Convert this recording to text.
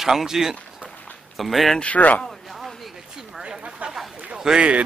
肠筋怎么没人吃啊？然后那个进门有一块大肥肉。所以。